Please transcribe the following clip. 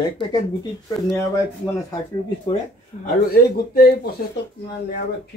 এক পেকেট গুটিত নিয়াৰ বাই মানে 30 ৰুপিজ পৰে আৰু এই গোটেই প্ৰচেছত মানে নিয়াৰ বাই।